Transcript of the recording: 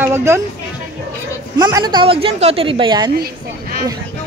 Tawag doon? Ma'am, ano tawag dyan? Coterie ba yan?